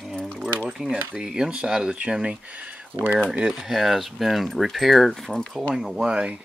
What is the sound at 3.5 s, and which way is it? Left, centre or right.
Speech, centre.